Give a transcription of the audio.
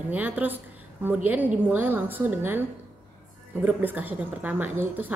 Terus kemudian dimulai langsung dengan group discussion yang pertama. Jadi itu.